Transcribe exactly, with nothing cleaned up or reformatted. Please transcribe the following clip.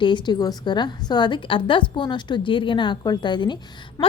ಟೇಸ್ಟಿಗೋಸ್ಕರ. So ಅದಕ್ಕೆ ಅರ್ಧ ಸ್ಪೂನಷ್ಟು ಜೀರಿಗೆನ ಹಾಕ್ಕೊಳ್ತಾ ಇದ್ದೀನಿ.